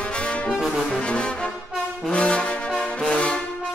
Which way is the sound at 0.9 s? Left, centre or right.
Left.